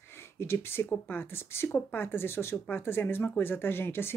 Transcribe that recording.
e de psicopatas. Psicopatas e sociopatas é a mesma coisa, tá, gente? É